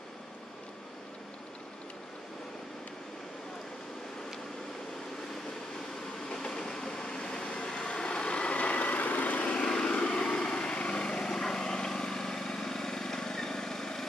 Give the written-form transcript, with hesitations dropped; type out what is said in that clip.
(no speech)